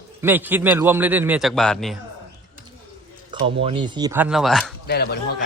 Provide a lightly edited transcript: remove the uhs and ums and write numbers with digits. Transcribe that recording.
แม่คิดแม่รวมเลยเด้แม่จากบาทนี่ ข้าวหม้อนี่4,000แล้ววะ ได้แล้วบ่ได้หัวกั